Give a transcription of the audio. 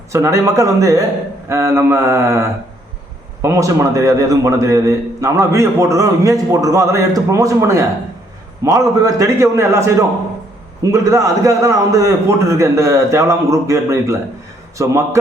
So நிறைய மக்கள் வந்து நம்ம ப்ரொமோஷன் பண்ண தெரியாது, எதுவும் பண்ண தெரியாது. நாமளாம் வீடியோ போட்டிருக்கோம், இமேஜ் போட்டிருக்கோம், அதெல்லாம் எடுத்து ப்ரொமோஷன் பண்ணுங்கள். மால்கோ போய் தெடிக்க ஒன்று எல்லா சைடும் உங்களுக்கு தான். அதுக்காக தான் நான் வந்து போட்டுருக்கேன் இந்த தேவையில்லாம குரூப் கிரியேட் பண்ணிட்டுல. ஸோ மக்கள்.